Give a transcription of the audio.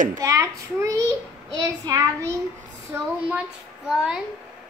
Battery is having so much fun.